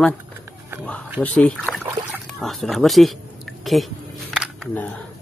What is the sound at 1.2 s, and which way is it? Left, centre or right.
Speech, centre.